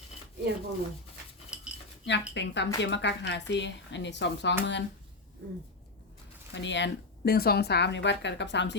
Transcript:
เอียงของหนู อยากแต่งตำเจียมมากักหาซีอันนี้สอม20,000 อืม วันนี้อัน1 2 3นี่วัดกันกับ3 4